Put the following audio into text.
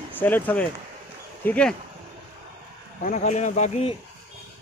Salad सब है, ठीक है, खाना खा लेना। बाकी।